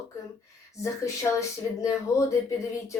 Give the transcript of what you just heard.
Захищались від негоди під вітер.